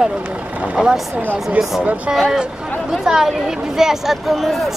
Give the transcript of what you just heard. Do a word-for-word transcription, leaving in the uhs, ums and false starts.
Oldu. Allah sizden razı olsun. Bu tarihi bize yaşattığınız.